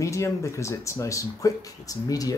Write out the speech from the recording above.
Medium because it's nice and quick, it's immediate.